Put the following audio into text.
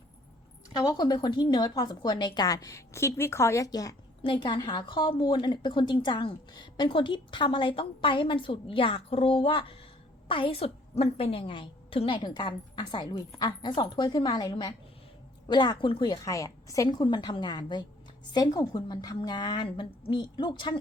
แต่ว่าคุณเป็นคนที่เนิร์ดพอสมควรในการคิดวิเคราะห์แยกแยะ ในการหาข้อมูลเป็นคนจริงจัง เป็นคนที่ทำอะไรต้องไปให้มันสุดอยากรู้ว่า ไปสุดมันเป็นยังไง ถึงไหนถึงกันอาศัยลุยอ่ะแล้วสองถ้วยขึ้นมาอะไรรู้ไหม เวลาคุณคุยกับใครอะ sense คุณมันทำงานเว้ย sense ของคุณมันทำงาน มันมีลูกช่าง